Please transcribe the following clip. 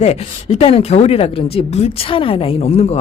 일단은 겨울이라 그런지 물찬 아이는 없는 것.